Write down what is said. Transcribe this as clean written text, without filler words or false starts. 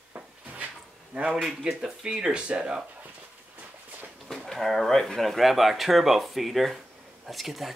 Now we need to get the feeder set up. All right, we're gonna grab our Turbofeeder. Let's get that